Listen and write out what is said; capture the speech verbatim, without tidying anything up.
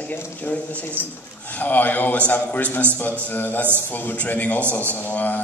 Again during the season? Oh, you always have Christmas, but uh, that's full with training also. So. Uh,